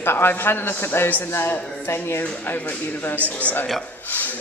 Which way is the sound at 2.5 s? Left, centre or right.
Left.